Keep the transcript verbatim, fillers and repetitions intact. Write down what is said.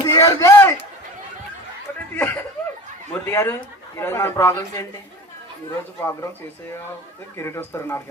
మూర్తి గారు, ఈరోజు మన ప్రోగ్రామ్స్ ఏంటి? ఈరోజు ప్రోగ్రామ్ చేసే కిరీటం వస్తారు నాకు.